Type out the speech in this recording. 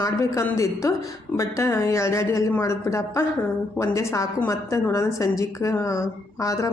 ಮಾಡ್ಬೇಕಂದಿತ್ತು. But ಎರಡೆರಡು ಎಲ್ಲಿ ಮಾಡೋದು ಬಿಡಪ್ಪ, ಒಂದೇ ಸಾಕು. ಮತ್ತು ನೋಡೋಣ ಸಂಜೆಗೆ ಆದ್ರೆ.